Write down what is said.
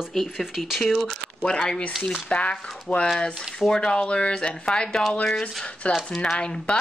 $8.52. What I received back was $4 and $5, so that's $9.